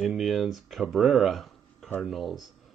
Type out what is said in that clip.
Indians. Cabrera, Cardinals.